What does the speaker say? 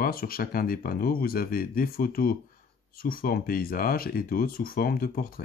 Sur chacun des panneaux, vous avez des photos sous forme paysage et d'autres sous forme de portrait.